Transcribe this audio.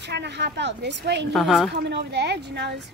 Trying to hop out this way, and he was coming over the edge, and I was.